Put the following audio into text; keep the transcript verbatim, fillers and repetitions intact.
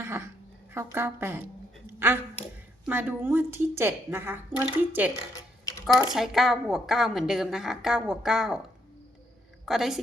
นะคะ เข้า เก้าแปด อ่ะ มาดูงวดที่ เจ็ด นะคะ งวดที่ เจ็ด ก็ใช้ เก้า บวก เก้า เหมือนเดิมนะคะ เก้า บวก เก้า ก็ได้